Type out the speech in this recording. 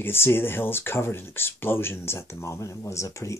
You can see the hill's covered in explosions at the moment. It was a pretty